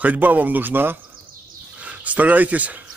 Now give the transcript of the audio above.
Ходьба вам нужна. Старайтесь.